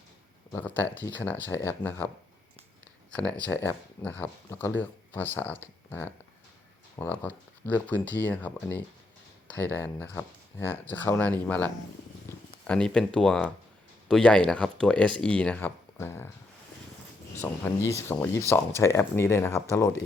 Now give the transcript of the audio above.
แล้วก็แตะที่ขณะใช้แอปนะครับ ขณะใช้แอปนะครับ แล้วก็เลือกภาษานะฮะ ของเราก็เลือกพื้นที่นะครับ อันนี้ Thailand นะครับนะฮะจะเข้าหน้านี้มาละ อันนี้เป็นตัวใหญ่นะครับ ตัว SE นะครับ2020 2022 ใช้แอปนี้เลยนะครับ ถ้าโหลด